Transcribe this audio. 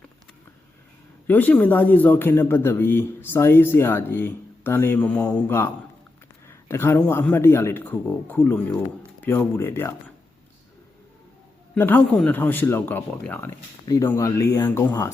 ရုပ်ရှင်မင်းသားကြီးဇော်ခင်နဲ့ပတ်သက်ပြီးစာရေးဆရာကြီးတန်လေးမမော်ဦးကတခါတော့ကအမှတ်တရလေးတစ်ခုကိုခုလိုမျိုးပြောဘူးတယ်ဗျ။2009 2008လောက်ကပေါ့ဗျာတဲ့။အဲ့ဒီတော့ကလေအန်ကုန်းဟာ